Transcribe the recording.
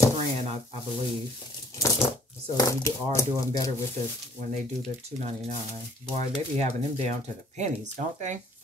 brand, I believe. So you are doing better with it when they do the $2.99. Boy, they be having them down to the pennies, don't they?